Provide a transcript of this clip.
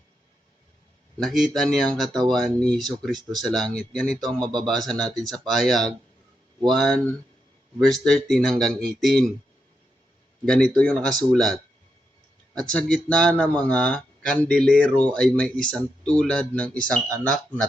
Nakita niya ang katawan ni Hesukristo sa langit. Ganito ang mababasa natin sa Pahayag 1 verse 13 hanggang 18. Ganito yung nakasulat. At sa gitna ng mga kandelero ay may isang tulad ng isang anak na